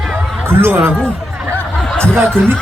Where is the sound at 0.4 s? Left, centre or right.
Right.